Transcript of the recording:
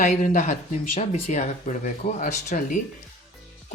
5ರಿಂದ 10 ನಿಮಿಷ ಬಿಸಿ ಆಗಕ್ಕೆ ಬಿಡಬೇಕು. ಅಷ್ಟರಲ್ಲಿ.